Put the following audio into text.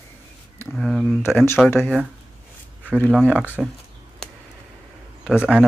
Der Endschalter hier für die lange Achse. Da ist einer